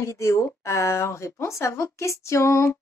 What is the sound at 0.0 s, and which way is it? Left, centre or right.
A woman's voice, left.